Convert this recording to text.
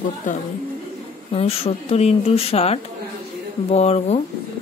করতে হবে, মানে 70 ইন্টু 60 বর্গ।